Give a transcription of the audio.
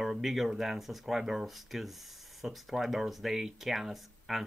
Bigger than subscribers, because subscribers, they can